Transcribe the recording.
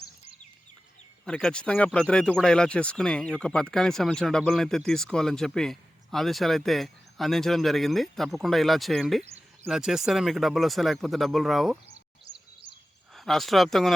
మరి ఖచ్చితంగా ప్రతి రైతు కూడా ఇలా చేసుకుని ఈ యొక్క పథకానికి సంబంధించిన డబ్బులను అయితే తీసుకోవాలని చెప్పి ఆదేశాలు అయితే అందించడం జరిగింది. తప్పకుండా ఇలా చేయండి. ఇలా చేస్తేనే మీకు డబ్బులు వస్తాయి, లేకపోతే డబ్బులు రావు. రాష్ట్ర వ్యాప్తంగా.